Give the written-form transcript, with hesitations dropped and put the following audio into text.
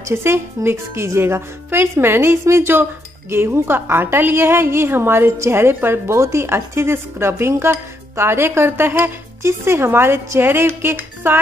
अच्छे से मिक्स कीजिएगा। फ्रेंड्स, मैंने इसमें जो गेहूं का आटा लिया है ये हमारे चेहरे पर बहुत ही अच्छे से स्क्रबिंग का कार्य करता है, जिससे हमारे चेहरे के सारे